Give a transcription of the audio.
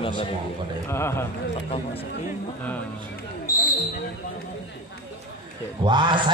Kuasa.